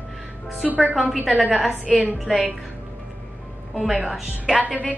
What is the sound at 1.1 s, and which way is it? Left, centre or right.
Speech, right.